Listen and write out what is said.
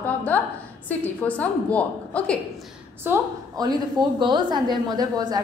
Of the city for some work. Okay, so only the four girls and their mother was at.